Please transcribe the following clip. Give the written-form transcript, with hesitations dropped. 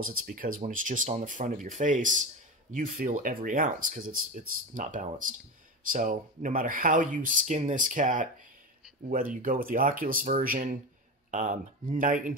It's because when it's just on the front of your face, you feel every ounce because it's not balanced. So no matter how you skin this cat, whether you go with the Oculus version, night and